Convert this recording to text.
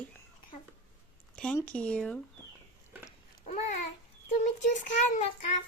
Thank you. মা, তুমি juice খাও না।